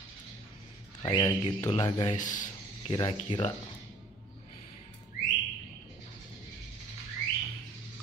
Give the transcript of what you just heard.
Kayak gitulah guys kira-kira.